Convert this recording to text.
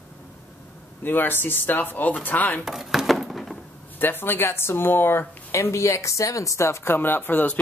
New RC stuff all the time. Definitely got some more MBX7 stuff coming up for those